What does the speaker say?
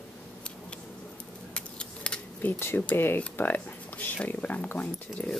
be too big, but I'll show you what I'm going to do.